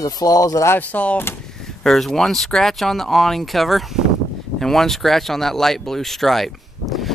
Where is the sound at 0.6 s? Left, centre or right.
Left.